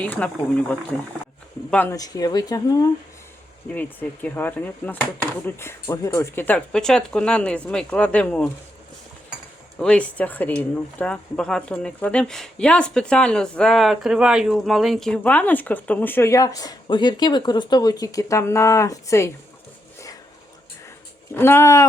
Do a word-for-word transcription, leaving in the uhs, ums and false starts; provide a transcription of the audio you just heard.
Їх наповнювати. Баночки я витягнула. Дивіться, які гарні у нас тут будуть огірочки. Так, спочатку на низ ми кладемо листя хріну. Так, багато не кладемо. Я спеціально закриваю в маленьких баночках, тому що я огірки використовую тільки там на цей, на